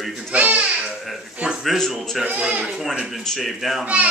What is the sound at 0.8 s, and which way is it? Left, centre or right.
Babbling, centre.